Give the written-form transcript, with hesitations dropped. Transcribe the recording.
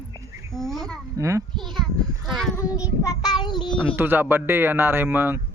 हं? आणि तुझा बड्डे येणार आहे मग.